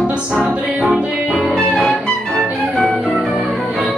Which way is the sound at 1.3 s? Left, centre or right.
Centre.